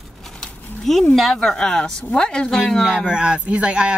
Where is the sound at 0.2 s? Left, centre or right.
Centre.